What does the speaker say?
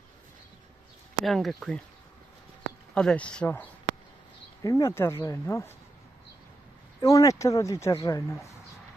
E anche qui. Adesso il mio terreno è un ettaro di terreno.